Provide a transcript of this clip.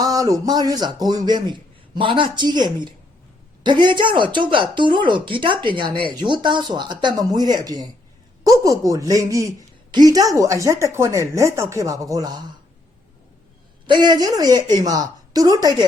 လို့မှားယွင်းစွာဂုဏ်ယူခဲ့မိတယ်မာနကြီးခဲ့မိတယ်တကယ်ကျတော့ကျုပ်ကသူတို့လိုဂီတပညာနဲ့ရိုးသားစွာအသက်မမွေးတဲ့အပြင်ကိုယ့်ကိုယ်ကိုလိမ်ပြီးဂီတကိုအရက်တစ်ခွက်နဲ့လဲသောက်ခဲ့ပါပကောလား။သူငယ်ချင်းတို့ရဲ့အိမ်မှာသူတို့တိုက်တဲ့